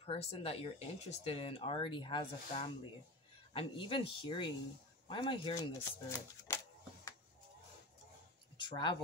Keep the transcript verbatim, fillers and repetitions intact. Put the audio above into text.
Person that you're interested in already has a family. I'm even hearing, why am I hearing this, Spirit? Travel.